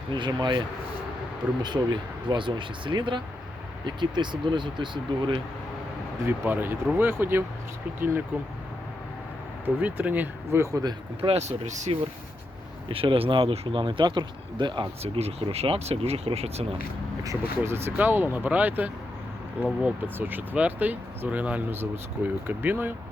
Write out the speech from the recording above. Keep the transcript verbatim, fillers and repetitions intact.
Він вже має примусові два зовнішні циліндра, які тиснуть донизу, тиснуть догори, дві пари гідровиходів з розподільником, повітряні виходи, компресор, ресівер. І ще раз нагадую, що даний трактор де акція. Дуже хороша акція, дуже хороша ціна. Якщо би когось зацікавило, набирайте. Ловол п'ятсот чотири з оригінальною заводською кабіною.